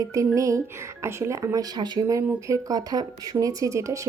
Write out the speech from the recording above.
নেই। আসলে আমার শাশুড়ি মায়ের মুখের কথা শুনেছি যেটা।